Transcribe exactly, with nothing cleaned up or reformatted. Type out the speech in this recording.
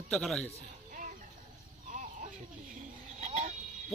হত্যা করা হয়েছে।